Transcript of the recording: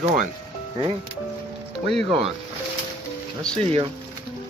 Going? Hmm? Where you going? I see you.